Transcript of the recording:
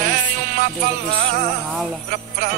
Deus abençoe a ala.